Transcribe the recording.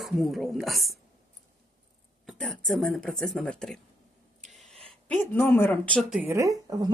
Хмуро у нас. Так, це в мене процес номер 3. Під номером 4 в